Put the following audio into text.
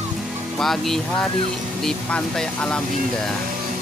Pagi hari di Pantai Alam Indah.